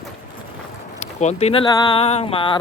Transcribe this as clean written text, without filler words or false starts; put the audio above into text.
Konti na lang.